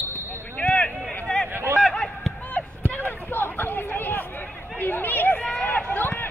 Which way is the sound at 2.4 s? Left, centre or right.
Left.